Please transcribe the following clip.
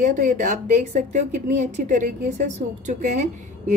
तो ये आप देख सकते हो कितनी अच्छी तरीके से सूख चुके हैं। ये।